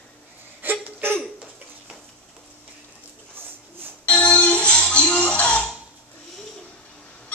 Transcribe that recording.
You.